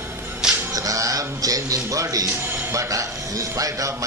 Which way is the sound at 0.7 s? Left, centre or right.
Right.